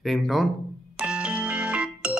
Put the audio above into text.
Ringtone.